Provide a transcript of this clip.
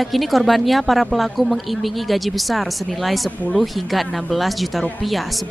Kini korbannya para pelaku mengimbangi gaji besar senilai 10 hingga 16 juta rupiah.